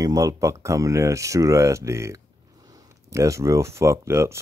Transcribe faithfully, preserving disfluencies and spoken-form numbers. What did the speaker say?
Motherfucker come in there and shoot her ass dead. That's real fucked up.